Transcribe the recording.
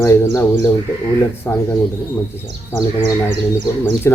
ఏదన్నా ఊళ్ళో ఉంటే ఊళ్ళో స్థానికంగా ఉంటుంది మంచి సార్. స్థానికంగా ఉన్న నాయకులు ఎన్నుకొని మంచి.